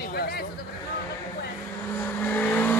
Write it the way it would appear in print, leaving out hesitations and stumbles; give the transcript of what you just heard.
Adesso dovremmo dopo questo.